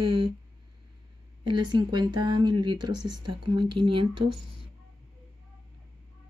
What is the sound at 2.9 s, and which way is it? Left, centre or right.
Speech, right.